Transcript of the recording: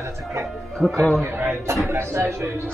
Coco.